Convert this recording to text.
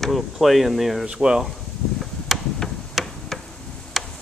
A little play in there as well.